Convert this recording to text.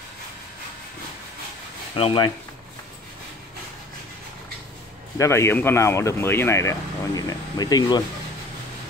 Long lanh. Rất là hiếm con nào mà được mới như này đấy ạ. Các bạn nhìn này, mới tinh luôn.